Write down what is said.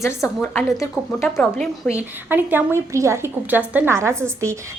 जर समोर आलं तर खूप मोठा प्रॉब्लेम होईल आणि त्यामुळे प्रिया ही खूप जास्त नाराज असते.